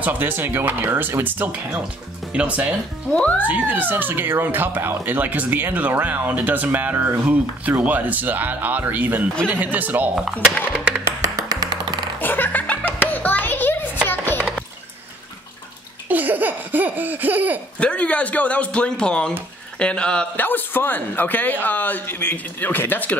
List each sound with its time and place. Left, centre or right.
0.0 s speech: right
3.1 s speech: centre
3.4 s speech: right
10.7 s music: centre
11.1 s music: right
12.2 s music: left
14.0 s a sound: left
16.1 s laughter: right
17.7 s speech: centre
20.3 s speech: left